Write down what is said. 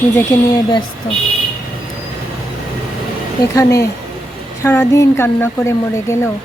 নিজেকে নিয়ে ব্যস্ত। এখানে সারাদিন কান্না করে মরে গেলেও।